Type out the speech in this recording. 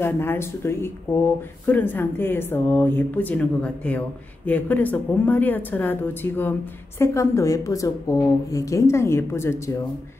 날 수도 있고 그런 상태에서 예뻐지는 것 같아요. 예, 그래서 곰마리아 철화도 지금 색감도 예뻐졌고, 예, 굉장히 예뻐졌죠.